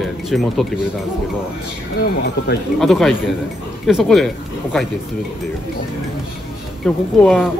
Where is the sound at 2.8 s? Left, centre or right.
Centre.